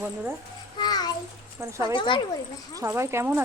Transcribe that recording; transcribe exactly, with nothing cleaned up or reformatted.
বন্ধুরা, হাই। মানে সবাই সবাই কেমন?